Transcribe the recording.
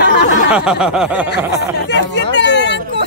Se siente la gran cosa.